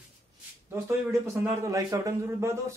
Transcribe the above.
दोस्तों ये वीडियो पसंद आए तो लाइक का बटन जरूर दबा दो।